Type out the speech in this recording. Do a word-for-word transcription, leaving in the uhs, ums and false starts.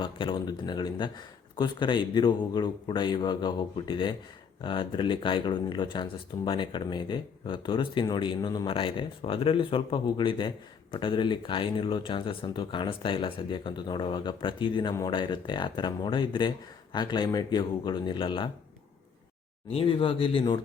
ಕೆಲವೊಂದು ದಿನಗಳಿಂದ. ಅದಕ್ಕೋಸ್ಕರ ಇದ್ದಿರೋ ಹೂಗಳು ಕೂಡ ಇವಾಗ ಹೋಗ್ಬಿಟ್ಟಿದೆ. ಅದರಲ್ಲಿ ಕಾಯಿಗಳು ನಿಲ್ಲೋ ಚಾನ್ಸಸ್ ತುಂಬಾ ಕಡಿಮೆ ಇದೆ. ಇವಾಗ ತೋರಿಸ್ತೀನಿ ನೋಡಿ, ಇನ್ನೊಂದು ಮರ ಇದೆ. ಸೊ ಅದರಲ್ಲಿ ಸ್ವಲ್ಪ ಹೂಗಳಿದೆ, ಬಟ್ ಅದರಲ್ಲಿ ಕಾಯಿ ನಿಲ್ಲೋ ಚಾನ್ಸಸ್ ಅಂತೂ ಕಾಣಿಸ್ತಾ ಇಲ್ಲ ಸದ್ಯಕ್ಕಂತೂ. ನೋಡುವಾಗ ಪ್ರತಿದಿನ ಮೋಡ ಇರುತ್ತೆ. ಆ ಥರ ಮೋಡ ಇದ್ದರೆ ಆ ಕ್ಲೈಮೇಟ್ಗೆ ಹೂಗಳು ನಿಲ್ಲಲ್ಲ. ನೀವಿವಾಗ ಇಲ್ಲಿ ನೋಡ್ತಾ.